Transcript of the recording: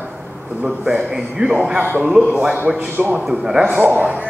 To look back. And you don't have to look like what you're going through. Now that's hard.